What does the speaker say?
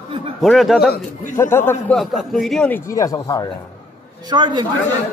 不是，他规定的几点收摊啊？12点之前。